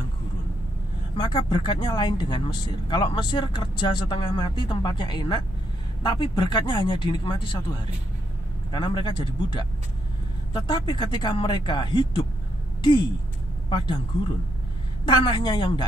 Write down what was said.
Gurun, maka berkatnya lain dengan Mesir. Kalau Mesir kerja setengah mati, tempatnya enak, tapi berkatnya hanya dinikmati satu hari, karena mereka jadi budak. Tetapi ketika mereka hidup di padang gurun, tanahnya yang tidak